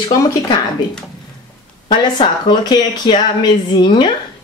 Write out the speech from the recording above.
Como que cabe? Olha só, coloquei aqui a mesinha.